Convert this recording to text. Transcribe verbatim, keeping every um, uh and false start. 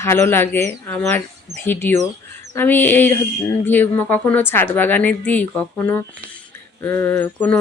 ভালো লাগে আমার ভিডিও। আমি এই কখনো ছাদ বাগানের দিই, কখনো কোনো।